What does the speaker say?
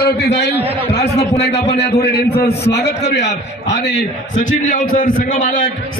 जाईल. त्रासनं पुन्हा एकदा आपण या दोन्ही टीमचं स्वागत करूयात आणि सचिन यावसर संघ मालक.